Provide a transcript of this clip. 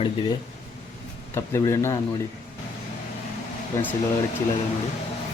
ಮಾಡಿದ್ದೀವಿ. ತಪ್ಪದೆ ವಿಡಿಯೋನ ನೋಡಿ ಫ್ರೆಂಡ್ಸ್. ಇಲ್ಲಿ ಒಳಗಡೆ ಚೀಲ ಇದೆ ನೋಡಿ.